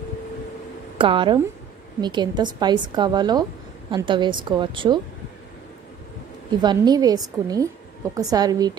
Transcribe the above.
కారం మీకు ఎంత స్పైస్ కావాలో అంత వేసుకోవచ్చు. ఇవన్నీ వేసుకుని ఒకసారి వీటి